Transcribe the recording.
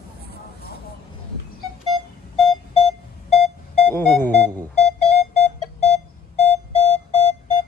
Oh.